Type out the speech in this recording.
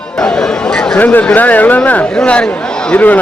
இந்த கிடா எவ்வளோண்ணா? 20,000.